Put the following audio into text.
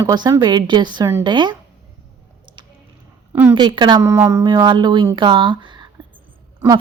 కోసం వెయిట్ చేస్తుండే. ఇంకా ఇక్కడ మా మమ్మీ వాళ్ళు ఇంకా మా.